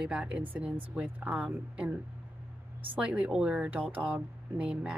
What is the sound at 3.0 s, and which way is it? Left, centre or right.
Speech, centre.